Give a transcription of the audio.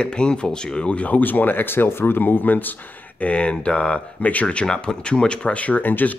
Painful. So you always want to exhale through the movements and make sure that you're not putting too much pressure, and just